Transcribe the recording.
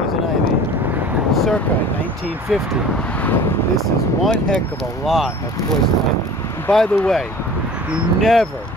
Poison ivy, circa 1950. This is one heck of a lot of poison ivy. And by the way, you never,